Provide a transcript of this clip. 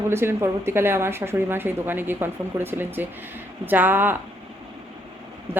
বলেছিলেন, পরবর্তীকালে আমার শাশুড়ি মা সেই দোকানে গিয়ে কনফার্ম করেছিলেন যে যা।